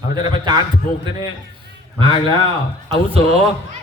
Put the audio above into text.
เขาจะได้ประจานถูกทีนี้ มาอีกแล้วอาวุโส